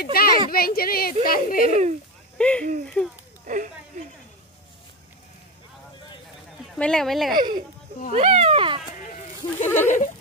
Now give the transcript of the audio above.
Adventure చేస్తాను. మెల్లగా మెల్లగా.